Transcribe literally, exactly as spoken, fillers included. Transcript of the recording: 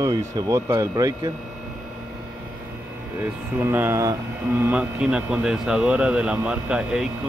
Y se bota el breaker. Es una máquina condensadora de la marca Eicon.